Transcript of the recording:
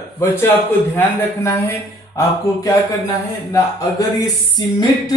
बच्चा आपको ध्यान रखना है, आपको क्या करना है ना, अगर ये